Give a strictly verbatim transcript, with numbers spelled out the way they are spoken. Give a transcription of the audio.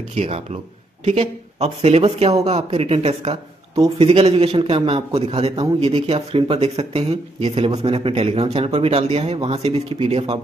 रखिएगा आप लोग, ठीक है। अब सिलेबस क्या होगा आपके रिटन टेस्ट का, तो फिजिकल एजुकेशन का मैं आपको दिखा देता हूँ। ये देखिए आप स्क्रीन पर देख सकते हैं, ये सिलेबस मैंने अपने टेलीग्राम चैनल पर भी डाल दिया है, वहां से भी इसकी पीडीएफ आप।